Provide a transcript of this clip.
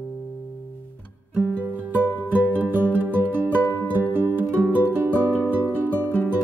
(no speech)